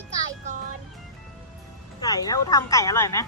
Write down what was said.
ไก่ก่อน ไก่แล้วทำไก่อร่อยไหม